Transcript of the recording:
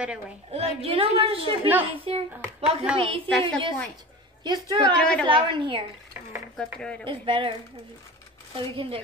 It away. Look, you know what should be easier? What could be easier? That's the point. Just throw all the flour in here. Go throw it away. It's better. So we can do.